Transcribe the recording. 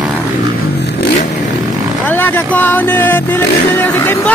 Alaga ko ni Philip Rebellion si Kimbo.